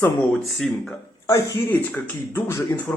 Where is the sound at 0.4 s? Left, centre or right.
Centre.